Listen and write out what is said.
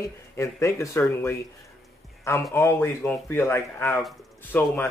And think a certain way, I'm always gonna feel like I've sold my.